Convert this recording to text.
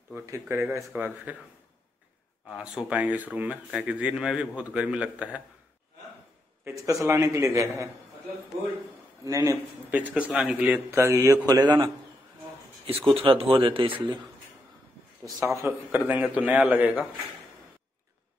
तो वो ठीक करेगा। इसके बाद फिर सो पाएंगे इस रूम में, क्योंकि दिन में भी बहुत गर्मी लगता है। पेचकस लाने के लिए गए हैं। मतलब नहीं, पेचकस लाने के लिए, ताकि ये खोलेगा ना, इसको थोड़ा धो देते इसलिए, तो साफ कर देंगे तो नया लगेगा।